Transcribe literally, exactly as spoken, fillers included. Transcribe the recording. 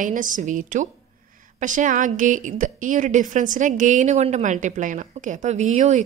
Minus V two. പക്ഷേ ആ gay ഇത് ഈ ഒരു ഡിഫറൻസിനെ ഗെയിന് കൊണ്ട് മൾട്ടിപ്ലൈ ചെയ്യണം. ഓക്കെ, അപ്പോൾ വി ഒ.